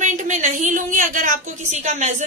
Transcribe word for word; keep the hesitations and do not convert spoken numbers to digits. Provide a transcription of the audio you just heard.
में नहीं लूंगी। अगर आपको किसी का मेजरमेंट।